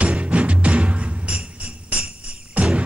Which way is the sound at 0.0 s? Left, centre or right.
Right.